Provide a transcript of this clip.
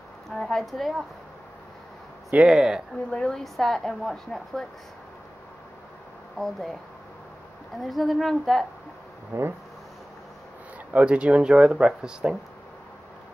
I had today off. So Yeah. We literally sat and watched Netflix all day. And there's nothing wrong with that. Mm-hmm. Oh, did you enjoy the breakfast thing?